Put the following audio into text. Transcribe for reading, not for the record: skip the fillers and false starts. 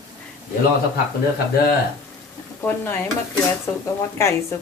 เดี๋ยวรอสักพักกันเด้อครับเด้อ คนหน่อยมะเขือสุกกับว่าไก่สุก